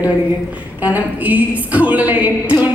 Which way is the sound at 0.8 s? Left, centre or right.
Centre.